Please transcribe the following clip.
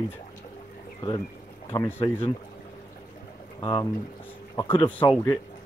For the coming season. I could have sold it.